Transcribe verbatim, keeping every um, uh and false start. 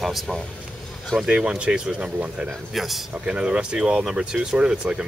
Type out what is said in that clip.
Top spot. So on day one, Chase was number one tight end. Yes. Okay, now the rest of you all number two, sort of. It's like a